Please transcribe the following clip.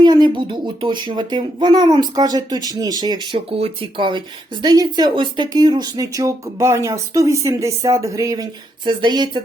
Я не буду уточнювати, вона вам скаже точніше, якщо кого цікавить. Здається, ось такий рушничок баня 180 гривень. Це, здається,